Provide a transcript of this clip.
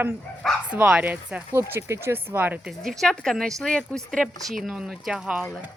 Сваряться. Хлопчики, що сваритесь? Дівчатка знайшли якусь тряпчину, ну, тягали.